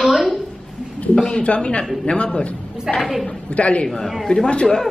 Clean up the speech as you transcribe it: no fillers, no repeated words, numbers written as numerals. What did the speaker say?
Suami nak nama apa? Ustaz Alim. Ustaz Alim. Ha. Kena masuk lah.